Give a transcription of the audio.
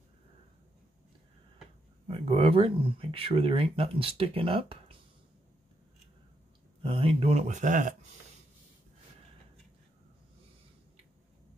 I go over it and make sure there ain't nothing sticking up. I ain't doing it with that.